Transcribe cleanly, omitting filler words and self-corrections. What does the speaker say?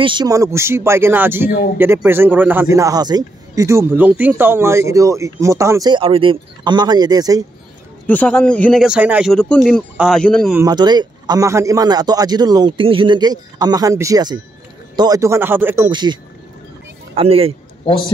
Bishi manu khushi pai kena aji yate present kuri na khan ena aha ase. Etu Longting town la etu mota khan ase aru yate ama khan yate ase. Dusra khan union ke sai na aise koile kun bi union majote ama khan iman nai. To aji tu Longting union ke ama khan bishi ase. To etu khan aha tu ekdom khushi. Apni ke.